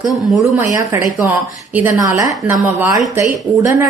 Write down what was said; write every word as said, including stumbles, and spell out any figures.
முழுமையா கிடைக்கும். இதனால நம்ம வாழ்க்கை உடனடி.